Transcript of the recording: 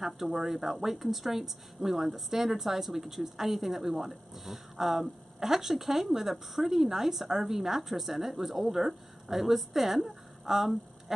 Have to worry about weight constraints. And we wanted the standard size so we could choose anything that we wanted. It actually came with a pretty nice RV mattress in it. It was older. It was thin.